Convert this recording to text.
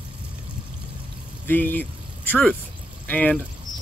The truth. And